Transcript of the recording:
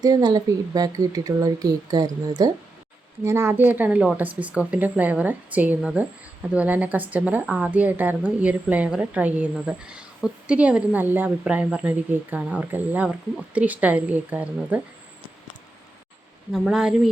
ഒത്തിരി നല്ല ഫീഡ്ബാക്ക് കിട്ടിയിട്ടുള്ളൊരു കേക്കായിരുന്നു ഇത്. ഞാൻ ആദ്യമായിട്ടാണ് ലോട്ടസ് ബിസ്കോഫിന്റെ ഫ്ലേവർ ചെയ്യുന്നത്. അതുപോലെ തന്നെ കസ്റ്റമർ ആദ്യമായിട്ടായിരുന്നു ഈ ഒരു ഫ്ലേവർ ട്രൈ ചെയ്യുന്നത്. ഒത്തിരി അവർ നല്ല അഭിപ്രായം പറഞ്ഞൊരു കേക്കാണ്. അവർക്കെല്ലാവർക്കും ഒത്തിരി ഇഷ്ടമായൊരു കേക്കായിരുന്നു ഇത്. നമ്മളാരും.